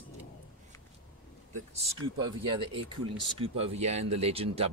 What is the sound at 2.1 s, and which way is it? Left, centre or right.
Speech, centre.